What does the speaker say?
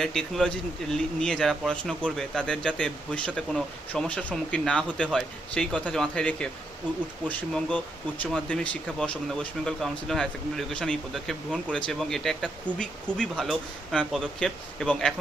Technology নিয়ে যারা পড়াশোনা করবে তাদের যাতে ভবিষ্যতে কোনো সমস্যার সম্মুখীন না হতে হয়, সেই কথা মাথায় রেখে পশ্চিমবঙ্গ উচ্চ মাধ্যমিক শিক্ষা পর্ষদ, মানে West Bengal Council of Higher Secondary Education এই পদক্ষেপ গ্রহণ করেছে এবং এটা একটা খুবই খুবই ভালো পদক্ষেপ। এবং এখন।